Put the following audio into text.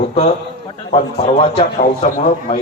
होतं, पण परवाच्या पावसामुळं.